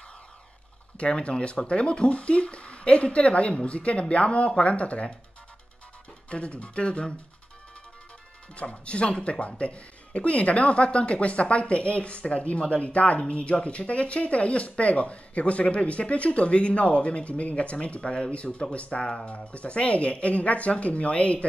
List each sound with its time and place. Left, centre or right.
0.9 s speech: left
6.3 s speech: left
8.5 s speech: left